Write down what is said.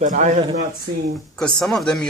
That I have not seen. Because some of them you